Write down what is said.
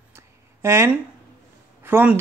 And from